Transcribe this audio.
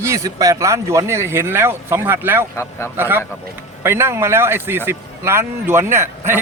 28 ล้านหยวนเนี่ยเห็นแล้วสัมผัสแล้ว ครับ นะครับ ครับผม ไปนั่งมาแล้วไอ้40 ล้านหยวนเนี่ย